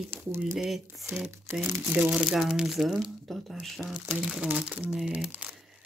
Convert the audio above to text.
Culețe de organză, tot așa, pentru a pune.